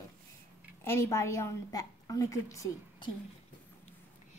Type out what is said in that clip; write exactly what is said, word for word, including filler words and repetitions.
Anybody on the back on a good team.